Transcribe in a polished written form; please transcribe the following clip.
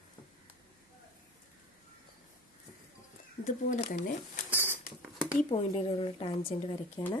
ഇതുപോലെ തന്നെ ഈ പോയിന്റിലുള്ള ടാൻജൻറ്റ് വരയ്ക്കുകയാണ്.